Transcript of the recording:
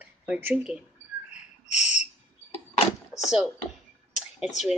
For drinking. So it's really.